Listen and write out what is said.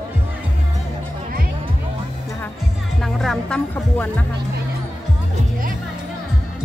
นะคะนางรำตั้มขบวนนะคะ